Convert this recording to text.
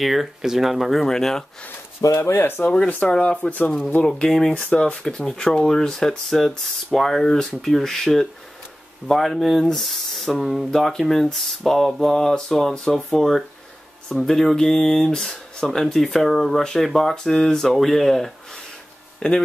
Here, because you're not in my room right now. But yeah, so we're gonna start off with some little gaming stuff, get some controllers, headsets, wires, computer shit, vitamins, some documents, blah blah blah, so on and so forth. Some video games, some empty Ferrero Rocher boxes, oh yeah. And then